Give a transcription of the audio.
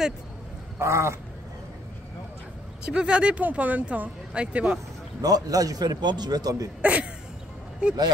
7. Ah. Tu peux faire des pompes en même temps, hein, avec tes bras. Non, là je fais des pompes, je vais tomber. Là, il n'y a